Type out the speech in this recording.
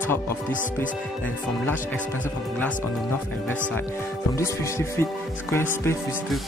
Top of this space and from large expanse of glass on the north and west side. From this 50 feet square space, visitors